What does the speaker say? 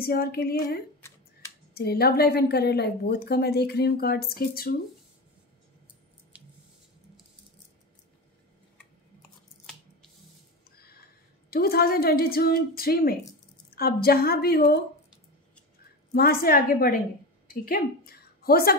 किसी और के लिए है। चलिए love life and career life both का मैं देख रही हूँ कार्ड्स के थ्रू। 2023 में आप जहाँ भी हो वहाँ से आगे बढ़ेंगे, ठीक है। हो सकता